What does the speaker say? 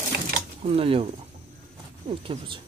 혼내려고. 이렇게 보자.